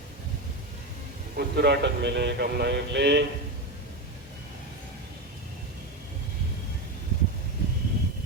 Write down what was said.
ಉಸಿರಾಟದ ಮೇಲೆ ಗಮನ ಇರಲಿ.